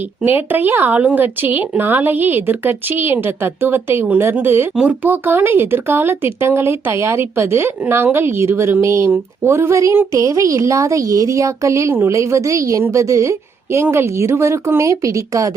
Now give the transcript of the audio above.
நேற்றைய ஆளுங்கட்சி நாளைய எதிர்க்கட்சி என்ற தத்துவத்தை உணர்ந்து முற்போக்கான எதிர்கால திட்டங்களை தயாரிப்பது நாங்கள் இருவருமே. ஒருவரின் தேவையில்லாத ஏரியாக்களில் நுழைவது என்பது எங்கள் இருவருக்குமே பிடிக்காது.